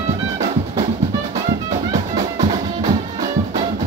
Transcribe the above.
(no speech)